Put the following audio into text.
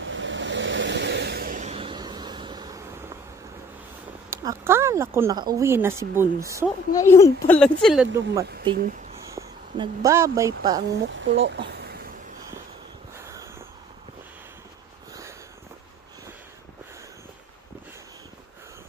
Akala ko nakauwi na si Bunso. Ngayon pa lang sila dumating. Nagbabay pa ang muklo.